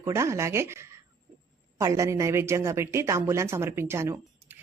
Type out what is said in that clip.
కూడా అలాగే పళ్ళని నైవేద్యంగా పెట్టి తాంబూలాన్ని సమర్పించాను.